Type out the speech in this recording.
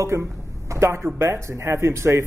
Welcome Dr. Betts and have him say a